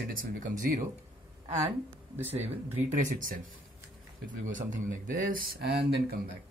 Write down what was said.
Will become 0 and this ray will retrace itself. It will go something like this and then come back.